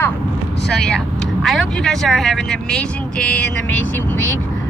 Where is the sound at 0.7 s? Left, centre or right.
Centre.